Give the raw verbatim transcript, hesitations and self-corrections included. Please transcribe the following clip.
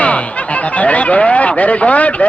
Very good, very good.